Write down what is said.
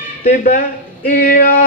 تبقي.